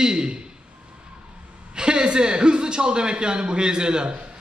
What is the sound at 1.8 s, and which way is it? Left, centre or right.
A man's voice, right.